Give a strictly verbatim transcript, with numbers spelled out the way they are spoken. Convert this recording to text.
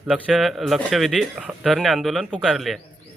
लक्ष लक्षवेधी धरणे आंदोलन पुकारले आहे.